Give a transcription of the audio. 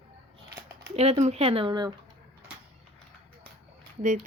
এবার তুমি খেয়ে নাও, নাও। দেই।